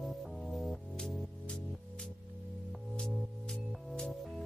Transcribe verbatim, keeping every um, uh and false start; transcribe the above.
(no speech)